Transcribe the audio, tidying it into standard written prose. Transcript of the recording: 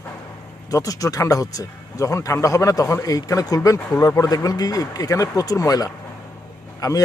যথেষ্ট ঠান্ডা হচ্ছে। যখন ঠান্ডা হবে না তখন এইখানে খুলবেন, খোলার পরে দেখবেন কি এখানে প্রচুর ময়লা। আমি